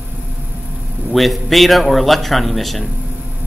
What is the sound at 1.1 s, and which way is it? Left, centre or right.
Speech, centre.